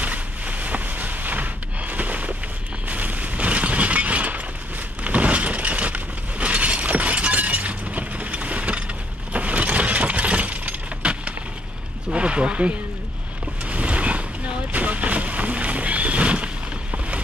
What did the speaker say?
It's a little broken. No, it's broken.